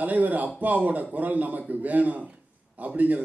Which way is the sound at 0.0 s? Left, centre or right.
Right.